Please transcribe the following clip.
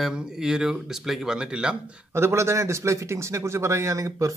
ഈ ഒരു ഡിസ്പ്ലേക്ക് വന്നിട്ടില്ല. അതുപോലെ തന്നെ ഡിസ്പ്ലേ ഫിറ്റിംഗ്സിനെ കുറിച്ച് പറയുകയാണെങ്കിൽ